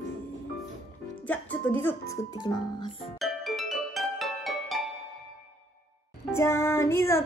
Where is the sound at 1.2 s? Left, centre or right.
Centre.